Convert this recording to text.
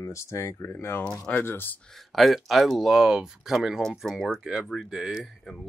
In this tank right now. I love coming home from work every day and